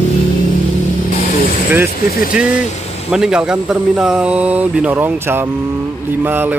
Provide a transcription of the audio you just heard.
Bis TVD meninggalkan terminal Binorong jam 5.